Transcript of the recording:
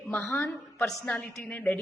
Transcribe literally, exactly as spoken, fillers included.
મહાન પર્સનાલિટીને.